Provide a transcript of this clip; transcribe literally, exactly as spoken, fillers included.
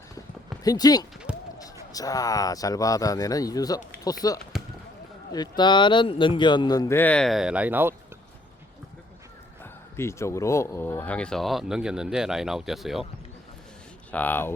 Feinting. 자, 잘 받아내는 이준석 토스. 일단은 넘겼는데 라인 아웃. B 쪽으로 어, 향해서 넘겼는데 라인 아웃 됐어요. 자.